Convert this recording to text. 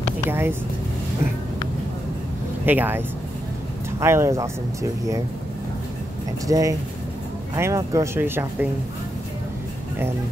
Hey guys. Hey guys. Tyler is awesome too here. And today I am out grocery shopping and